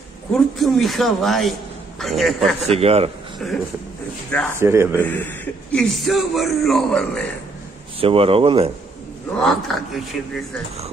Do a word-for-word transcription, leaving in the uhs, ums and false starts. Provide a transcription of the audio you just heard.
Куртка меховая. Портсигар. Да. Серебряный. И все ворованное. Все ворованное? Ну а как еще без этого?